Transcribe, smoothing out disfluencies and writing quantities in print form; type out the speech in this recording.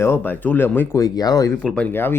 ઓ ભાઈ, ચૂલે મૂક્યો કે હાલો વિપુલભાઈ કે આવી.